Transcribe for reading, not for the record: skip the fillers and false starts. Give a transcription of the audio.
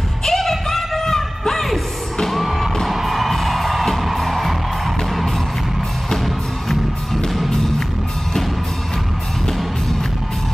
Eva Gardner on bass!